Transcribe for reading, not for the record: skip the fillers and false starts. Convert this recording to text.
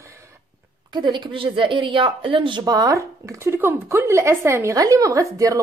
كذلك بالجزائريه لنجبار. قلت لكم بكل الاسامي، غير اللي ما بغات دير.